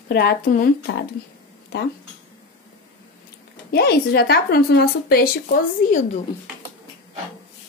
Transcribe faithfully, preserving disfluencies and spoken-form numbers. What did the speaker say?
Prato montado, tá? E é isso, já tá pronto o nosso peixe cozido.